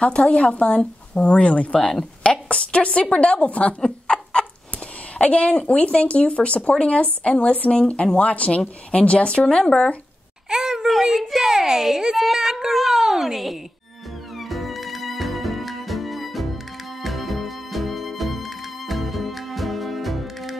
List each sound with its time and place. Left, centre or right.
0.0 s speech: left
1.7 s speech: left
3.8 s chicken: left
5.2 s speech: left
10.5 s a sound: centre
11.1 s a child's voice: centre
14.4 s music: centre